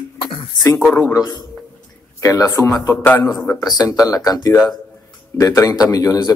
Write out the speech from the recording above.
Cinco rubros que en la suma total nos representan la cantidad de 30 millones de